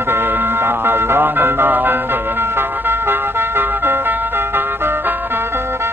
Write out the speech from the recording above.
เพลงเก่าร้องทำนองเพลง